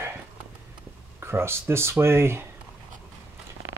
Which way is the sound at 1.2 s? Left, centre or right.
Right.